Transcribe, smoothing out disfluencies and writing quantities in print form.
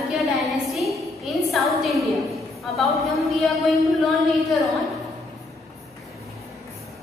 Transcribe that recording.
Dynasty in South India. About him we are going to learn later on.